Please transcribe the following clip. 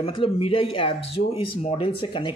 मतलब Mirae apps जो इस मॉडल से कनेक्ट।